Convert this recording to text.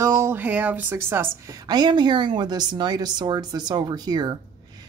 Have success. I am hearing with this Knight of Swords that's over here.